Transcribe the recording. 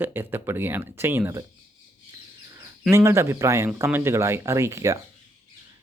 എത്തപ്പെടുകയാണ് ചെയ്യുന്നത്. നിങ്ങളുടെ അഭിപ്രായം കമൻറ്റുകളായി അറിയിക്കുക.